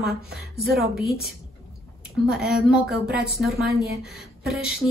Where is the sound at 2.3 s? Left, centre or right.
Centre.